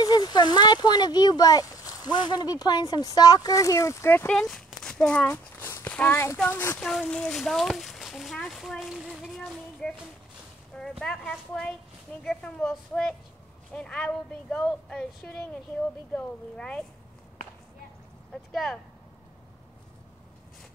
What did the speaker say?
This is from my point of view, but we're going to be playing some soccer here with Griffin. Say hi. Hi. And it's only showing me as goalie. And halfway into the video, me and Griffin, or about halfway, me and Griffin will switch, and I will be shooting, and he will be goalie, right? Yeah. Let's go.